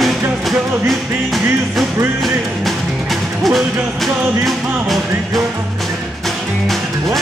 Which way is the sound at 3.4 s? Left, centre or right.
Centre.